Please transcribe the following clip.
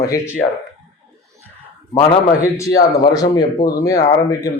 மகிழ்ச்சியாக இருக்கும். மன மகிழ்ச்சியாக அந்த வருஷம் எப்பொழுதுமே ஆரம்பிக்கின்ற.